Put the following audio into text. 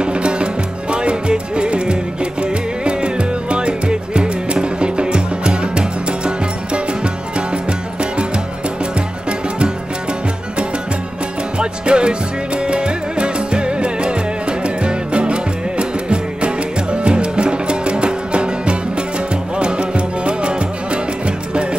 Vay getir getir, vay getir getir. Aç göğsünü üstüne nane yatır. Aman aman.